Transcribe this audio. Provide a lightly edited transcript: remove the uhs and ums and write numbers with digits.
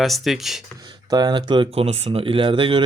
Lastik dayanıklılık konusunu ileride göreceğiz.